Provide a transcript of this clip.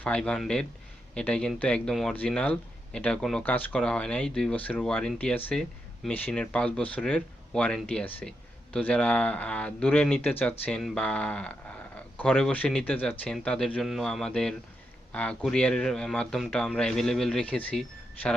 500। এটা কিন্তু একদম অরিজিনাল, এটা কোনো কাজ করা হয় নাই। 2 বছরের ওয়ারেন্টি আছে, মেশিনের 5 বছরের ওয়ারেন্টি আছে। তো যারা দূরে নিতে চাচ্ছেন বা ঘরে বসে নিতে চাচ্ছেন তাদের জন্য আমাদের কুরিয়ারের মাধ্যমটা আমরা অ্যাভেলেবেল রেখেছি। সারা।